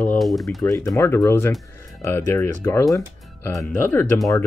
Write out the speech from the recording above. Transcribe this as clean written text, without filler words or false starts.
Would be great. DeMar DeRozan, Darius Garland, another DeMar.